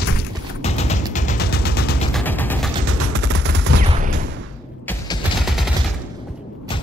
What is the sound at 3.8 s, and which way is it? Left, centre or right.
Fusillade, right.